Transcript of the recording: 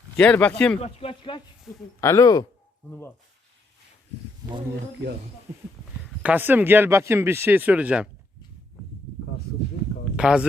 Gel bakayım. Kaç kaç kaç. Alo. Bunu bak. Manyak ya. Kasım, gel bakayım, bir şey söyleyeceğim. Kasım değil, Kazım. Kazım.